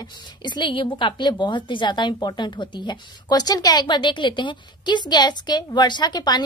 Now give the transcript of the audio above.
इसलिए ये बुक आपके लिए बहुत ही ज्यादा इंपॉर्टेंट होती है। क्वेश्चन क्या है एक बार देख लेते हैं। किस गैस के वर्षा के पानी